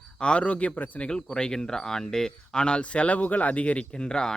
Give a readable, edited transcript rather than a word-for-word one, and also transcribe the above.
ஆரோக்கிய பிரச்சனைகள் குறைகின்ற ஆண்டு. ஆனால் செலவுகள் அதிகரிக்கின்ற ஆண்டு.